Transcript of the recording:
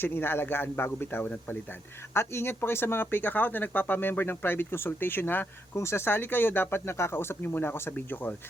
Inaalagaan bago bitawan at palitan. At ingat po kayo sa mga fake account na nagpapamember ng private consultation ha. Kung sasali kayo, dapat nakakausap nyo muna ako sa video call.